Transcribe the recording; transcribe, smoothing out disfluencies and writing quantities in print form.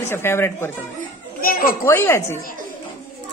Favourite କରି ତମେ? কই আছে?